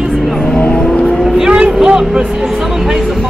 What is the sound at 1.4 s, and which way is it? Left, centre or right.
Speech, right.